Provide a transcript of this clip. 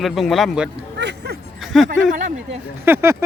รถเบิ่งหมอลำเบิด ไปน้ำมาล่ำนี่เจ้